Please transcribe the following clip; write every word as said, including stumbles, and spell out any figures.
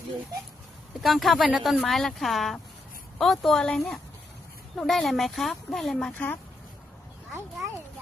พี่ก้องเข้าไปในต้นไม้แล้วครับ โอ้ตัวอะไรเนี่ย ลูกได้อะไรไหมครับ ได้อะไรมาครับ